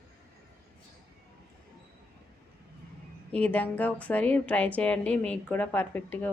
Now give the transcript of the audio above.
ఈ విధంగా ఒకసారి ట్రై చేయండి, మీకు కూడా పర్ఫెక్ట్గా.